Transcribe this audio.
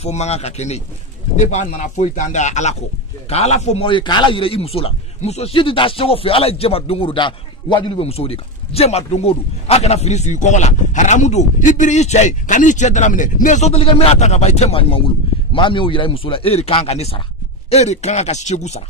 Fo man kan ka kɛ ne ye. Ne b'a nana foyi t'an da Ala kɔ, ka Ala fɔ maaw ye, ka Ala yira i muso la. Muso si tɛ taa seko fɛ. Ala ye jɛma don o don da, wajuli bɛ musow de kan. Jɛma don o don, a kana fini siri kɔgɔ la, haramu don. I biri i cɛ ye, ka n'i cɛ dala minɛ. N'i ye sɔtɔlikɛ minɛn ta ka ban, i tɛ maa ɲuman wolo. Maa min y'o yira i muso la, e de kan ka ne sara, e de kan ka Segu sara.